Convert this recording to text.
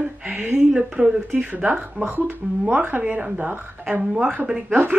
Een hele productieve dag. Maar goed, morgen weer een dag. En morgen ben ik wel